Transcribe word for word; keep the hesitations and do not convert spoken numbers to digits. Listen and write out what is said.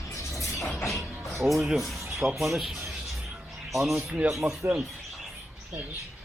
Oğuzcum, kapanış anonsunu yapmak ister misin? Tabii.